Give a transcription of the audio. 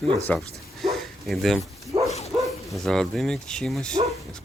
Ну, як завжди. Йдемо за одним чимось.